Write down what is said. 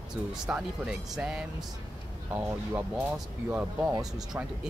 to study for the exams, or you are a boss who's trying to